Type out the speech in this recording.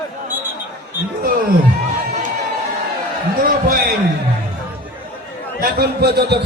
No point. এখন পর্যন্ত।